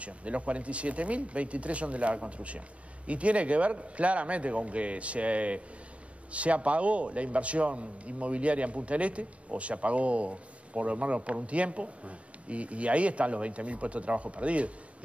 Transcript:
De los 47.000, 23 son de la construcción. Y tiene que ver claramente con que se apagó la inversión inmobiliaria en Punta del Este, o se apagó por lo menos por un tiempo, y ahí están los 20.000 puestos de trabajo perdidos.